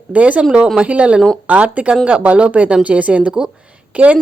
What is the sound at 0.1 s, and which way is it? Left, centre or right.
A woman's voice, right.